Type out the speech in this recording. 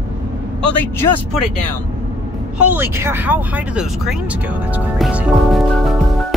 Oh, they just put it down. Holy cow, how high do those cranes go? That's crazy.